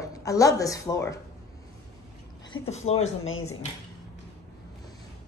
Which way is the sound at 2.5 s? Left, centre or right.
Left.